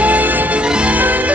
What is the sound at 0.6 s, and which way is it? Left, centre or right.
Music, right.